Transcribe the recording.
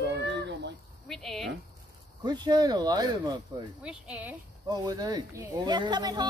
There you go, Mike. With A. Quit shining a light in my face. Which A? Oh, with A. Yeah. Over here. Come and hold.